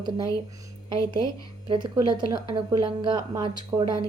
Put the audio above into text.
అయితే ప్రతికూలతలు అనుకూలంగా మార్చుకోవడానికి.